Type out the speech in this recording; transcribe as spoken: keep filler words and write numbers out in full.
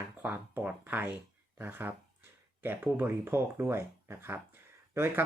ความปลอดภัยนะครับ แก่ผู้บริโภคด้วยนะครับ โดยคำ